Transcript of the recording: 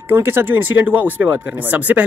कि उनके साथ जो इंसिडेंट हुआ उस पर बात करने वाले। सबसे पहले।